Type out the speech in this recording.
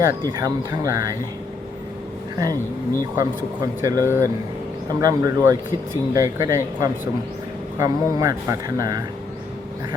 ญาติธรรมทั้งหลาย ให้มีความสุขความเจริญร่ำร่ำรวยๆคิดสิ่งใดก็ได้ความสมความมุ่งมา่ปรารถนา นะค